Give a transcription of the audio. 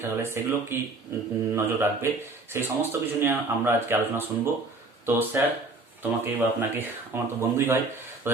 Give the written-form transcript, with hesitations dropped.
হলে সেগুলো কি নজর রাখবে, সেই সমস্ত কিছু নিয়ে আমরা আজকে আলোচনা শুনবো। তো স্যার, তোমাকে বা আপনাকে, আমার তো বন্ধুই হয়, তো।